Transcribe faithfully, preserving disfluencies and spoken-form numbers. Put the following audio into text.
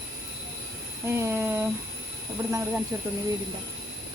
ഇവിടുന്ന് അങ്ങോട്ട് കാണിച്ചു കൊടുത്തു വീടിന്റെ.